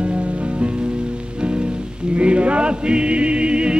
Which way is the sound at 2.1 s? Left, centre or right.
Right.